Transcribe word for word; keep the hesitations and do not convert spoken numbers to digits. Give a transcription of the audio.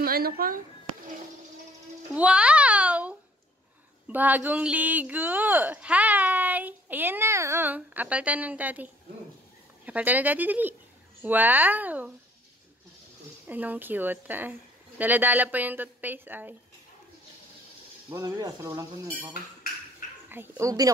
Ano ka? Wow! Bagong ligo! Hi! Ayan na, oh. Apaltan ng daddy. Apaltan ng daddy, dali. Wow! Anong cute, ah. Dala-dala pa yung toothpaste, ay. Bueno, mira, se lo blanco en el papá. Ay, oh,